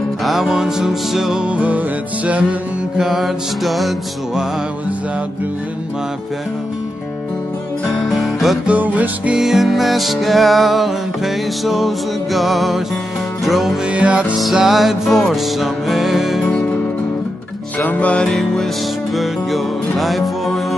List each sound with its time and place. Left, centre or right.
0.2 s music: centre; by 2.4 s right
3.0 s music: centre
8.0 s music: centre
8.6 s music: right
9.4 s music: centre
13.8 s music: centre
14.3 s music: centre
17.7 s music: left
19.1 s music: centre